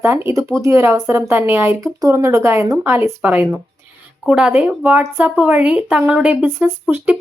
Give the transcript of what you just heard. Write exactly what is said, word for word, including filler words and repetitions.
ഇത് പുതിയൊരവസരം തന്നെയായിരിക്കും തുറന്നിടുക എന്നും ആലീസ് പറയുന്നു. കൂടാതെ വാട്സാപ്പ് വഴി തങ്ങളുടെ ബിസിനസ് പുഷ്ടി.